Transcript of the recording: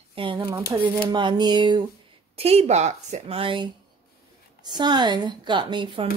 And I'm going to put it in my new tea box that my son got me from